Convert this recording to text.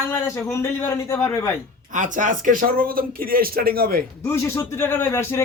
বাংলাদেশে home delivery নিতে পারবে ভাই। আচ্ছা, আজকে সর্বপ্রথম কি দিয়ে স্টার্টিং হবে? 270 টাকার ভাই বেডশিট।